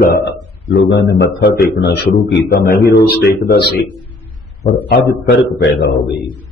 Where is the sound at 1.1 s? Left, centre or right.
Left.